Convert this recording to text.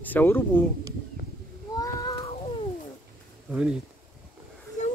Isso é um urubu. Uau! Bonito.